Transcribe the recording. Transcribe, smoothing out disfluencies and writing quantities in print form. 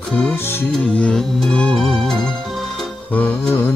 甲子園の。